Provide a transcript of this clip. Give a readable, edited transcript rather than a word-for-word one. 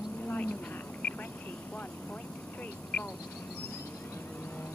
Flight pack 21.3 volts.